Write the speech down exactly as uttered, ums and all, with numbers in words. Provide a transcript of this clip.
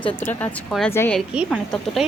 যতটা কাজ করা যায় আর কি, মানে ততটাই।